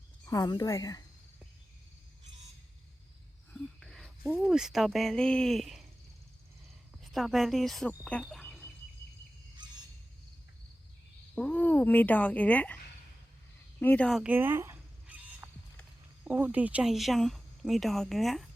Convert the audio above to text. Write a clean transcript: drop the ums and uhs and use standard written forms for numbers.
หอมด้วยค่ะ อู้สตรอเบอรี่ สตรอเบอรี่สุกแล้ว อู้มีดอกอีกแล้ว มีดอกอีกแล้ว โอ้ดีใจจัง มีดอกอีกแล้ว